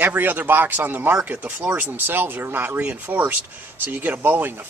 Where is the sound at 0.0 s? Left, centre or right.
Right.